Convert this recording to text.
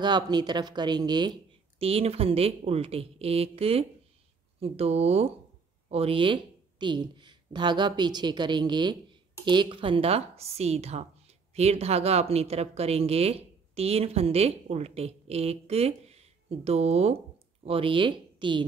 अपनी तरफ करेंगे, 3 फंदे उल्टे, 1 2 और ये 3। धागा पीछे करेंगे, एक फंदा सीधा, फिर धागा अपनी तरफ करेंगे, 3 फंदे उल्टे, 1 2 और ये 3।